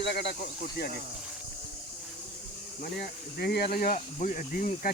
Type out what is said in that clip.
জায়গাটা করছি আগে, মানে দেহি এলো ডিম।